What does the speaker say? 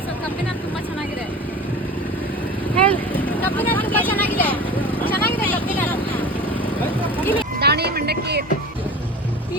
ಕಬ್ಬಿನ ತುಂಬ ಚೆನ್ನಾಗಿದೆ. ಹೇಳಿ. ಕಬ್ಬಿನ ತುಂಬ ಚೆನ್ನಾಗಿದೆ, ಚೆನ್ನಾಗಿದೆ ಕಬ್ಬಿನ. ದಾಣಿ ಮಂಡಕ್ಕಿ.